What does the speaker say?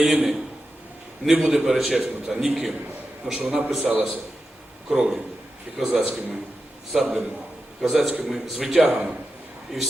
України не буде перечеркнута ніким, тому що вона писалася кров'ю і козацькими саблями, козацькими звитягами. І